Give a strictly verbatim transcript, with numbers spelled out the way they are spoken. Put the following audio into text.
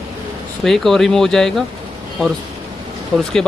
तो ये cover remove हो जाएगा और और उसके बाद।